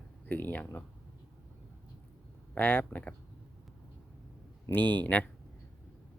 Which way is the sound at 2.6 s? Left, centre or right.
Left.